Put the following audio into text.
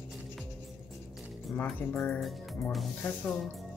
Mockingbird, Mortar and Pestle.